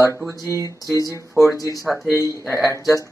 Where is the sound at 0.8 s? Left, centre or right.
Left.